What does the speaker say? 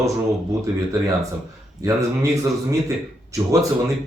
Продовжував бути вегетаріанцем. Я не зміг зрозуміти, чого це вони.